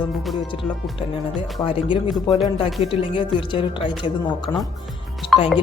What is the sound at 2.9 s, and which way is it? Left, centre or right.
A woman's voice, centre.